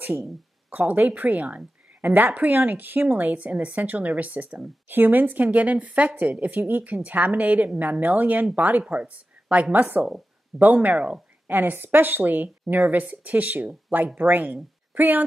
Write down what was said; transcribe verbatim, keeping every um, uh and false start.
Called a prion, and that prion accumulates in the central nervous system. Humans can get infected if you eat contaminated mammalian body parts like muscle, bone marrow, and especially nervous tissue like brain. Prions